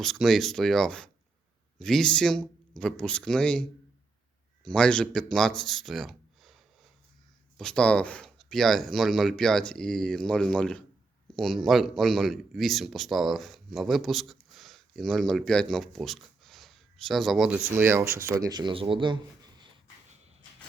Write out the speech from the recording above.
Впускний стояв 8, випускний майже 15 стояв. Поставив 5, 0,05 і 0,0, ну, 0,008 поставив на випуск і 0,05 на впуск. Все заводиться. Ну, я його ще сьогодні ще не заводив.